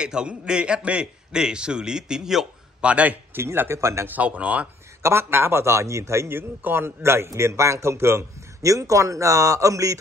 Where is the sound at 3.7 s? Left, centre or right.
Right.